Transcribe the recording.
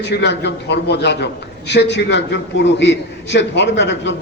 ছিল একজন ধর্মযাজক, সে ছিল একজন পুরোহিত, সে ধর্মের একজন।